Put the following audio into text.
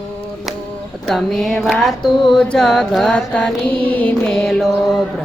તમે વાતું જગતની મેલો.